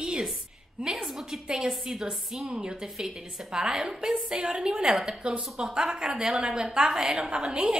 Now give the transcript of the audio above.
Mesmo que tenha sido assim, eu ter feito ele separar, eu não pensei hora nenhuma nela, até porque eu não suportava a cara dela, não aguentava ela, eu não tava nem aí.